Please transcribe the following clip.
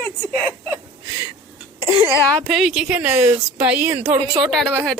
આ ફેવિક્વિક છે ને ભાઈ, એને થોડુંક સોટાડવા.